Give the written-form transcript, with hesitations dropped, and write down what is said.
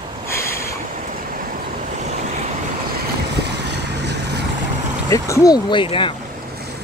It cooled way down.